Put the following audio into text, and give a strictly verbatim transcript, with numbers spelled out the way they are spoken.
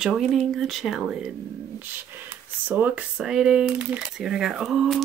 Joining the challenge. So exciting. Let's see what I got. Oh,